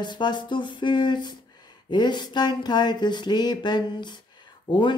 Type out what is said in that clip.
Was du fühlst, ist ein Teil des Lebens und